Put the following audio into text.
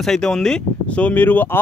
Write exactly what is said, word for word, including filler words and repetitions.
అయితే ఉంది. సో మీరు.